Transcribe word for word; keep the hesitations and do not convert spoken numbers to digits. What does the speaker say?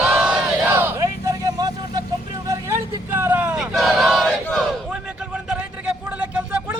ರೈತರಿಗೆ ಮೋಸ ಮಾಡಿದ ಕಂಪನಿಗಳಿಗೆ ಹೇಳಿ ಧಿಕ್ಕಾರ. ಭೂಮಿ ಕಳ್ಕೊಂಡ ರೈತರಿಗೆ ಕೂಡಲೇ ಕೆಲಸ ಕೊಡಲೇಬೇಕು.